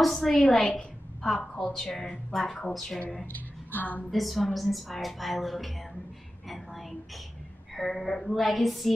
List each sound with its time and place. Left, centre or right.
0.0 s a woman's voice: centre
3.3 s a woman's voice: left
4.0 s a woman's voice: centre
6.5 s a sound: centre
7.7 s a woman's voice: centre